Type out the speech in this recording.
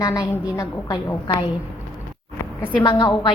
Na hindi nag-ukay-ukay. Kasi mga ukay.